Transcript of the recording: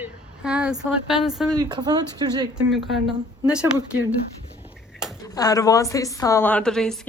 Ha salak, ben de sana kafana tükürecektim yukarıdan. Ne çabuk girdin. Ervan ses sağlarda reis.